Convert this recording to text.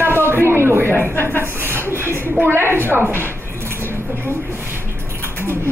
Na to 2 minuty. Ulepić kąpki.